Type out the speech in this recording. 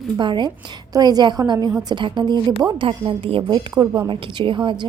বাড়ে। তো এই যে এখন আমি হচ্ছে ঢাকনা দিয়ে দেবো, ঢাকনা দিয়ে ওয়েট করব আমার খিচুড়ি হওয়ার জন্য।